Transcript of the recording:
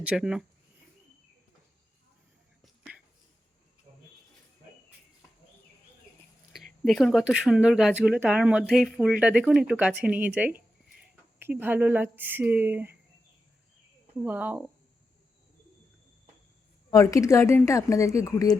জন্য। দেখুন কত সুন্দর গাছগুলো, তার মধ্যে এই ফুলটা দেখুন, একটু কাছে নিয়ে যাই, কি ভালো লাগছে, ওয়াও। অর্কিড গার্ডেনটা আপনাদেরকে ঘুরিয়ে।